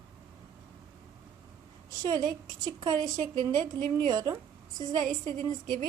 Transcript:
Şöyle küçük kare şeklinde dilimliyorum. Sizler istediğiniz gibi.